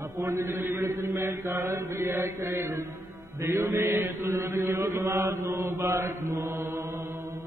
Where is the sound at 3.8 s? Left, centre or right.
Right.